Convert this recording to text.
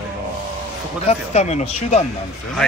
そこですよ。勝つための手段なんですよね。